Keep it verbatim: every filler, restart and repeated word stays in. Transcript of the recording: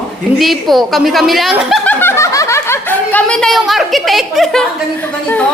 Hindi po, kami-kami lang. Kami na yung architect. Ganito, ganito.